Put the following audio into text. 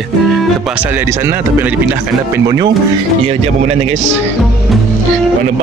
Tempat asal dia di sana, tapi yang dipindahkan dah Pan Borneo. Ini aja bangunannya guys. Warna.